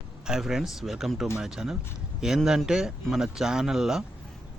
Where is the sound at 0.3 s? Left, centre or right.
Centre.